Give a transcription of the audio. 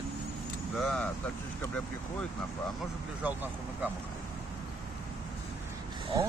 Да, таксишка, бля, приходит, нахуй, а ножик лежал, нахуй, на камушке. А он